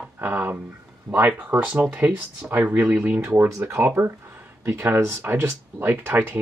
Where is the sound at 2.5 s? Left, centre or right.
Right.